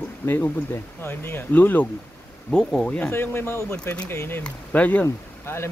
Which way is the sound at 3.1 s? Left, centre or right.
Left.